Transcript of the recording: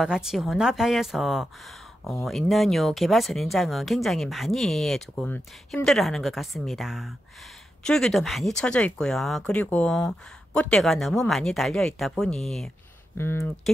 같이 혼합하여서 있는 요 개발선인장은 굉장히 많이 조금 힘들어하는 것 같습니다. 줄기도 많이 쳐져 있고요. 그리고 꽃대가 너무 많이 달려 있다 보니.